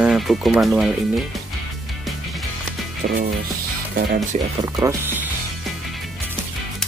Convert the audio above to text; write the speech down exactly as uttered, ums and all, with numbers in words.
Buku manual ini, terus garansi overcross.